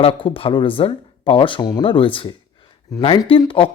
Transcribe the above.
খুব ভালো রেজাল্ট পাওয়ার সম্ভাবনা রয়েছে। 19th।